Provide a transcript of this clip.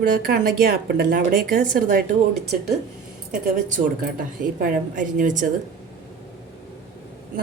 ഇവിടെ കാണുന്ന ഗ്യാപ്പ് ഉണ്ടല്ലോ, അവിടെയൊക്കെ ചെറുതായിട്ട് ഒടിച്ചിട്ട് ഒക്കെ വെച്ച് കൊടുക്കാം കേട്ടോ. ഈ പഴം അരിഞ്ഞ് വെച്ചത്.